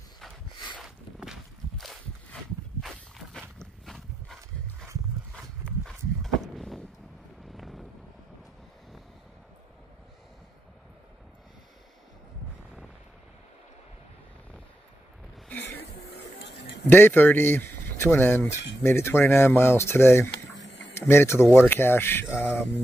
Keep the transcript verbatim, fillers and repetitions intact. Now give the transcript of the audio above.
Day thirty to an end. Made it twenty-nine miles today. Made it to the water cache. Um,